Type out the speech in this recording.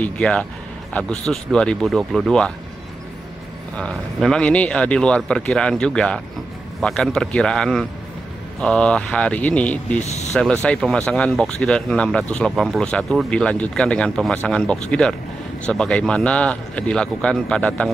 3 Agustus 2022. Memang ini di luar perkiraan juga, bahkan perkiraan hari ini diselesai pemasangan box girder 681 dilanjutkan dengan pemasangan box girder sebagaimana dilakukan pada tanggal